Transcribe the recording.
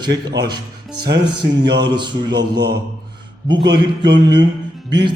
Gerçek aşk sensin ya Resulallah. Bu garip gönlüm bir